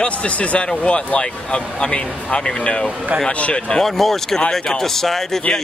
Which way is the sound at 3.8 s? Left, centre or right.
Centre.